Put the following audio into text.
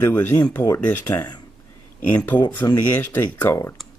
Do is import this time. Import from the SD card.